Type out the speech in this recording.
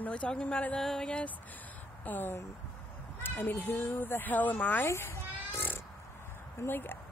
I'm really talking about it though, I guess. I mean, who the hell am I? I'm like